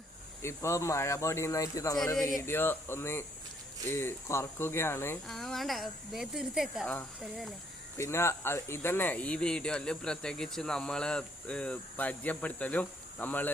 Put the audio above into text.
ഇപ്പൊ മഴ പൊടിയുന്നായിട്ട് നമ്മള് വീഡിയോ ഒന്ന് കുറക്കുകയാണ്. ആ, വേണ്ട, തീർത്തേക്കാം. ശരിയല്ലേ? പിന്നെ ഇതന്നെ ഈ വീഡിയോയില് പ്രത്യേകിച്ച് നമ്മളെ പരിചയപ്പെടുത്തലും നമ്മള്.